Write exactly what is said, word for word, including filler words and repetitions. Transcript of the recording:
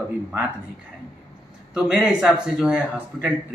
कभी मात नहीं खाएंगे। तो मेरे हिसाब से जो है हॉस्पिटल।